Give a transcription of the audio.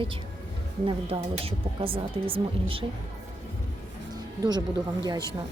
Невдало, що показати, візьму інший. Дуже буду вам вдячна.